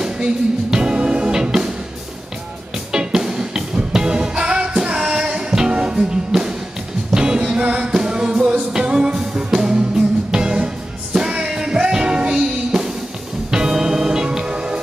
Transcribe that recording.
Me. I tried, my color was wrong. It's trying to break me.